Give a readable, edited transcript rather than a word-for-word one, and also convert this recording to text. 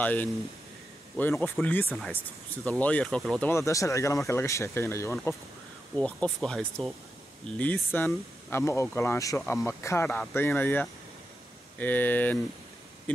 Waa inuu qofku liisan haysto, sida lawyerka oo kale. Waddamada dee sharcigana marka laga sheekaynayo, waa in qofku haysto liisan ama ogolaansho ama kaadh caddaynaya.